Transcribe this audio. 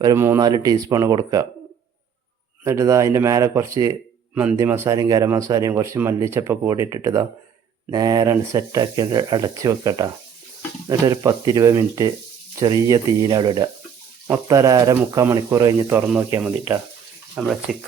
ഒരു 3-4 ടീസ്പൂൺ കൊടുക്കുക. എന്നിട്ട് ഇതാ അതിന്റെ മേലെ കുറച്ച് മന്തി മസാലയും ഗരം മസാലയും കുറച്ച് മല്ലിച്ചപ്പൊക്കെ കൂടി ഇട്ടിട്ട് ഇതാ നേരെ സെറ്റാക്കി അടച്ച് വെക്കട്ടാ. എന്നിട്ടൊരു 10-20 മിനിറ്റ് ചെറിയ തീയിലവിടെ ഇടുക. മൊത്തം ഒരു അര മുക്കാൽ മണിക്കൂർ കഴിഞ്ഞ് തുറന്ന് നോക്കിയാൽ മതി കേട്ടോ. നമ്മുടെ ചിക്കൻ.